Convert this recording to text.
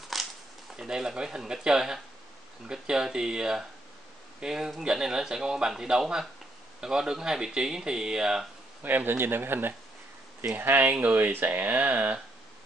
Thì đây là cái hình cách chơi ha. Hình cách chơi thì cái hướng dẫn này nó sẽ có một bàn thi đấu ha. Nó có đứng hai vị trí thì các em sẽ nhìn thấy cái hình này. Thì hai người sẽ.